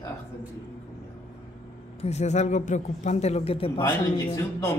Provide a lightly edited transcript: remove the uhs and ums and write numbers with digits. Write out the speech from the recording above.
Ah, sentí rico, mi amor. Pues es algo preocupante lo que te pasa. La inyección no.